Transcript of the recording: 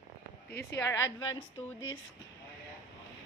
TCR Advance 2 disc.